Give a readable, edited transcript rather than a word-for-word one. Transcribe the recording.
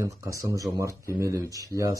Касым-Жомарт Кемелевич, я.